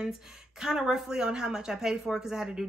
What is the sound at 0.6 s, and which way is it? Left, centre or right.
A woman's voice, centre.